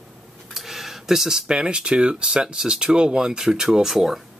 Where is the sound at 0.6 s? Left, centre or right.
Centre.